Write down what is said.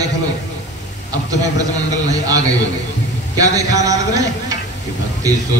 देख लो, अब तुम्हें ब्रजमंडल नहीं आ गए बोले। क्या देखा नारद ने? कि भक्ति।